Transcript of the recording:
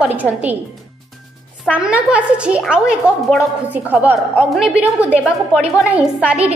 କରିଛନ୍ତି। ସାମ୍ନାକୁ ଆସିଛି ଆଉ ଏକ ବଡ଼ ଖୁସି ଖବର। ଅଗ୍ନିବୀରଙ୍କୁ ଦେବାକୁ ପଡ଼ିବ ନାହିଁ ଶାରୀରିକ।